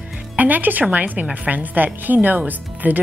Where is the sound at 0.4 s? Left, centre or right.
Right.